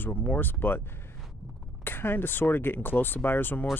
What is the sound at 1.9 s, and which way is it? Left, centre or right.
Speech, left.